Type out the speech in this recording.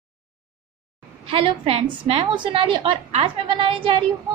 Hello friends, मैं हूं सोनाली और आज मैं बनाने जा रही हूं।